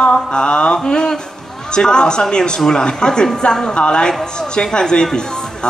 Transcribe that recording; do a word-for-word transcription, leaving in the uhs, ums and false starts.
好，嗯，结果马上念出来，好紧张哦。好，来，先看这一题。好。